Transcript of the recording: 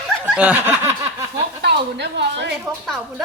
เออ หกเต่าพุ่นเด้อพ่อเอ้ย เฮ็ดหกเต่าพุ่นเด้